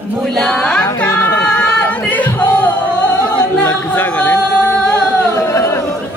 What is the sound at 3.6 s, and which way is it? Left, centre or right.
A capella, left.